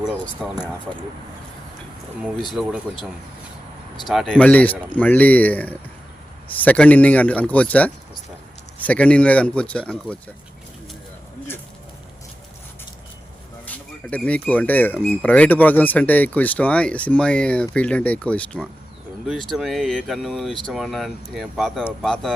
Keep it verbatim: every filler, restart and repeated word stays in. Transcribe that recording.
కూడా వస్తూ ఉన్నాయి ఆఫర్లు. మూవీస్లో కూడా కొంచెం స్టార్ట్ అయ్యి మళ్ళీ మళ్ళీ సెకండ్ ఇన్నింగ్ అను అనుకోవచ్చా? వస్తాను. సెకండ్ ఇన్నింగ్ అనుకోవచ్చా అనుకోవచ్చా అంటే మీకు అంటే ప్రైవేట్ ప్రోగ్రామ్స్ అంటే ఎక్కువ ఇష్టమా, సినిమా ఫీల్డ్ అంటే ఎక్కువ ఇష్టమా? రెండు ఇష్టమే. ఏ కన్ను ఇష్టమన్నా అంటే పాత పాత.